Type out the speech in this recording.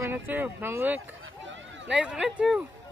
Run it through. Don't look. Nice, run it through.